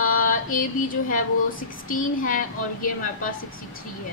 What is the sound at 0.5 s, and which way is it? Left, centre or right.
A woman's voice, left.